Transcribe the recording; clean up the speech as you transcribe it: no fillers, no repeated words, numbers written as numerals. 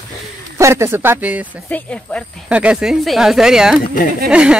Fuerte su papi, dice. Sí, es fuerte. ¿Verdad que sí? Sí. ¿En serio? Sí.